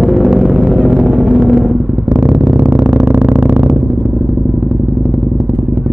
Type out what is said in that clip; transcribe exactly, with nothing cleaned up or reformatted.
(no speech)